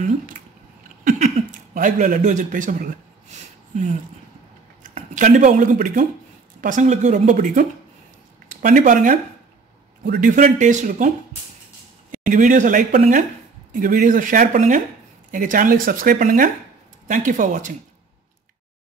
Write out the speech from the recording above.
வாய்க்குள்ள லட்டு வச்சுட்டு பேச முடியல. கண்டிப்பாக உங்களுக்கும் பிடிக்கும், பசங்களுக்கும் ரொம்ப பிடிக்கும். பண்ணி பாருங்கள், ஒரு டிஃப்ரெண்ட் டேஸ்ட் இருக்கும். எங்கள் வீடியோஸை லைக் பண்ணுங்கள், எங்கள் வீடியோஸை ஷேர் பண்ணுங்கள், எங்கள் சேனலுக்கு சப்ஸ்கிரைப் பண்ணுங்கள். Thank you for வாட்சிங்.